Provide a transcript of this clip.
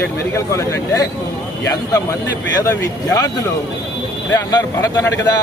Medical college అంటే ఎంతమంది పేద విద్యార్థులు ఇప్పుడే అన్నారు, భరత్ అన్నాడు కదా.